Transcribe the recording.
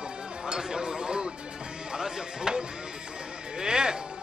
عراسي يا أبو سعود، عراسي يا أبو سعود. إيه.